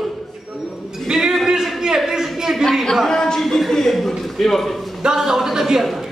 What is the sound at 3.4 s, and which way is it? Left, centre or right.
A man's voice, centre.